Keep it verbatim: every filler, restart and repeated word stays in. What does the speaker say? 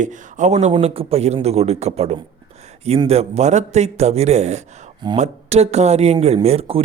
அவனவனுக்கு பகிர்ந்து கொடுக்கப்படும். இந்த வரத்தை தவிர மற்ற காரியங்கள் மேற்கூறிய.